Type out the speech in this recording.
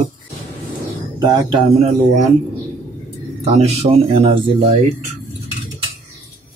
Truck terminal 1 connection energy light.